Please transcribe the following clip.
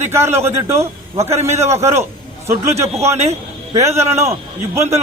అధికారులు ఒక దిట్టు, ఒకరి మీద ఒకరు సుట్లు చెప్పుకొని పేదలను ఇబ్బందులు.